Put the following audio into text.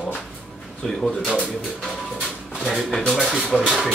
So you hold the door against it. And they don't like it because it's.